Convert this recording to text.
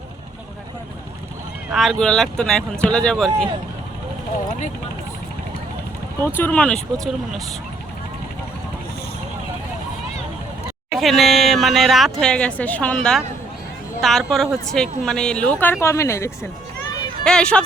আর ঘোরা লাগতো না, এখন চলে যাবো আর কি। প্রচুর মানুষ, প্রচুর মানুষ এখানে। মানে রাত হয়ে গেছে, সন্ধ্যা, তারপরে হচ্ছে মানে লোক আর কমে নেই, দেখছেন। এই সব।